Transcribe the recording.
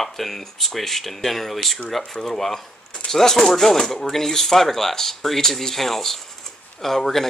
And squished and generally screwed up for a little while. So that's what we're building, but we're going to use fiberglass for each of these panels. We're going to